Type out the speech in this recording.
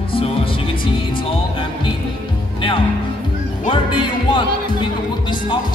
So as you can see, it's all empty. Now, where do you want me to put this object?